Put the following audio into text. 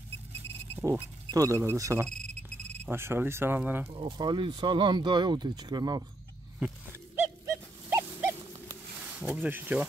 Oh, tot de la de salam. Așa, ali salam, da. O, hali salam, da, ia uite, că n-au. 80 și ceva.